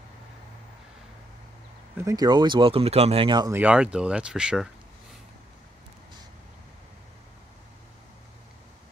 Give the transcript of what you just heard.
I think you're always welcome to come hang out in the yard, though, that's for sure.